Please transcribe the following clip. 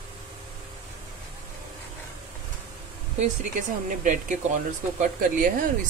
तो इस तरीके से हमने ब्रेड के कॉर्नर्स को कट कर लिया है और इस